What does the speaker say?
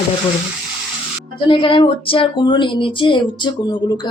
ভাজা করবো। তার জন্য এখানে আমি উচ্ছে আর কুমড়ো নিয়ে নিয়েছি। এই উচ্ছে কুমড়োগুলোকে।